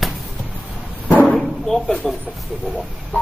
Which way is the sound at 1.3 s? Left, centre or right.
Centre.